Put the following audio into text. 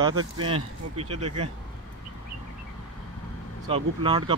आ सकते हैं। वो पीछे देखें सागू प्लांट का।